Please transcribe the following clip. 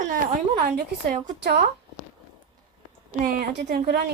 얼마나 안 좋겠어요. 그쵸? 네, 어쨌든 그러니까.